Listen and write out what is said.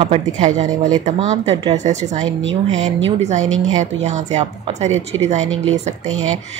पर दिखाए जाने वाले तमाम तर dresses design new हैं, न्यू डिज़ाइनिंग है, तो यहाँ से आप बहुत सारी अच्छी डिज़ाइनिंग ले सकते हैं।